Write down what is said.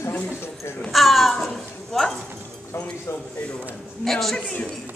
What? Tony Solpotato Rent. Actually,